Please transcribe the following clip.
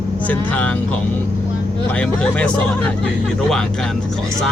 เส้นทางของ ไปอำเภอแม่สอดฮะอยู่ระหว่างการก่อสร้าง